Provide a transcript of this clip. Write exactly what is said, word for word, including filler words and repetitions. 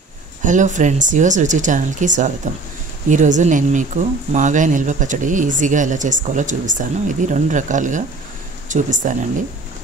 Hello friends, yours రుచి ఛానల్కి స్వాగతం. ఈరోజు నేను మీకు మాగాయ నిల్వ పచ్చడి ఈజీగా ఎలా చేసుకోవాలో చూపిస్తాను. ఇది రెండు రకాలుగా చూపిస్తానండి.